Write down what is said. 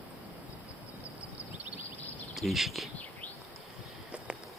Değişik.